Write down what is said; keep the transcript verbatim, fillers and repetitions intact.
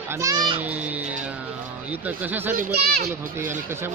आणि अं, इथं कशासाठी बैठक चालत होती आणि कशा?